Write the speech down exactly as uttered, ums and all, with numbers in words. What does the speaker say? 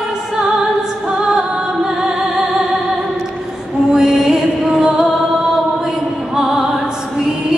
Son's command, with glowing hearts we.